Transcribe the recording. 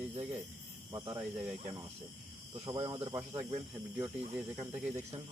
এই জায়গায় বা তারা এই জায়গায় কেন আছে। তো সবাই আমাদের পাশে থাকবেন। ভিডিওটি যে যেখান থেকেই দেখছেন।